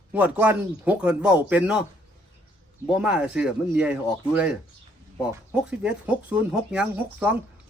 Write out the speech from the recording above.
งวดก่อนหกเพิ่นเว้าเป็นเนาะ บ่มาเสือมันเมียออกอยู่เลย บอก61 60 6หยัง62